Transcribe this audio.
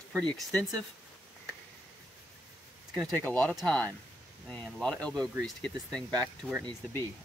It's pretty extensive. It's going to take a lot of time and a lot of elbow grease to get this thing back to where it needs to be.